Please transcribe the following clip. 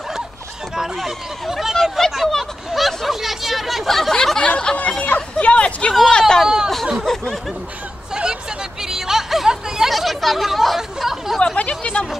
Девочки, вот он! Садимся на перила. Настоящий. Ой, пойдемте на.